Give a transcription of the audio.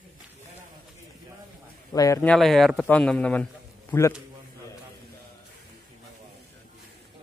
Lehernya leher beton teman-teman, bulat.